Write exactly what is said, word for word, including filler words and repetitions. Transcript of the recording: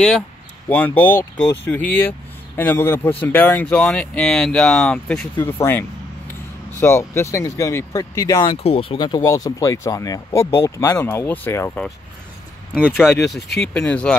Here, one bolt goes through here, and then we're gonna put some bearings on it and um, fish it through the frame. So this thing is gonna be pretty darn cool. So we're gonna have to weld some plates on there or bolt them. I don't know. We'll see how it goes. I'm gonna try to do this as cheap and as uh,